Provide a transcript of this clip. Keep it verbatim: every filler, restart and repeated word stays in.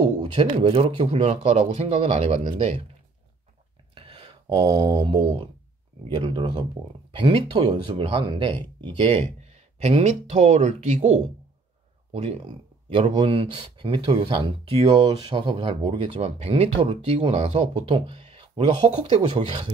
쟤는 왜 저렇게 훈련할까라고 생각은 안 해봤는데, 어, 뭐 예를 들어서 뭐 백 미터 연습을 하는데 이게 백 미터를 뛰고, 우리 여러분 백 미터 요새 안 뛰어셔서 잘 모르겠지만 백 미터를 뛰고 나서 보통 우리가 헉헉대고 저기 가서.